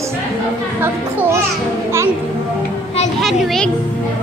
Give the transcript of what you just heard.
Of course, and Hedwig.